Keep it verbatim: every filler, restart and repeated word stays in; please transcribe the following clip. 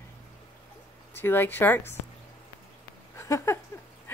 Do you like sharks?